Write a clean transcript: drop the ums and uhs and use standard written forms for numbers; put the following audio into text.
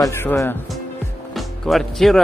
Большое. Квартира.